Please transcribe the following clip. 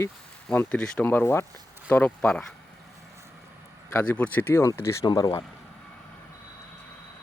29 number word, তরফপাড়া, Gazipur city, 29 number word.